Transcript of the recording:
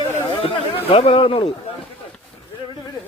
കുഴപ്പമില്ല, വന്നോളൂ.